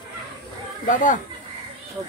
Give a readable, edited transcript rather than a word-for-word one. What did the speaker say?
দাদা।